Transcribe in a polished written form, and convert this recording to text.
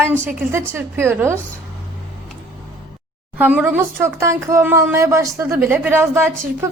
Aynı şekilde çırpıyoruz. Hamurumuz çoktan kıvam almaya başladı bile. Biraz daha çırpıp